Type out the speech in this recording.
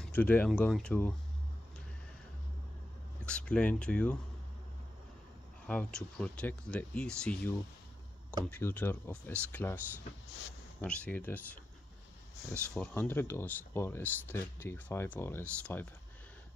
Today I'm going to explain to you how to protect the ECU computer of S-Class Mercedes S400 or S35 or S5.